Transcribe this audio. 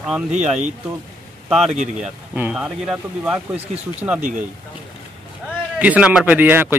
आंधी आई तो तार गिर गया था। तार गिरा तो विभाग को इसकी सूचना दी गई। किस नंबर पे दिए हैं? कोई?